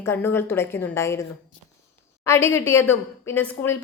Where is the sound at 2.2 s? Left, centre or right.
Centre.